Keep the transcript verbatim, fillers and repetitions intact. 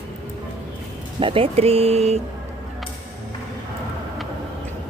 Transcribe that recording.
Mbak Patrick.